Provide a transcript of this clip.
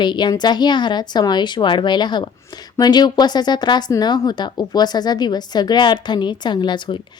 यांचाही आहारात समावेश वाढवायला हवा. म्हणजे उपवासाचा त्रास न होता उपवासाचा दिवस सगळ्या अर्थाने चांगलाच होईल.